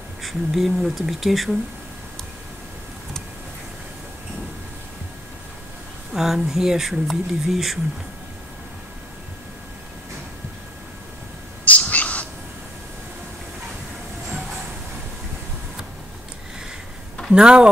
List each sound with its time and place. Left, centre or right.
0.2 s speech: centre
6.1 s speech: centre
11.6 s a sound: left
17.3 s speech: centre